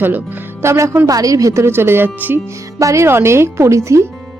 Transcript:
তো আমরা এখন বাড়ির ভেতরে চলে যাচ্ছি। বাড়ির অনেক পরিধি।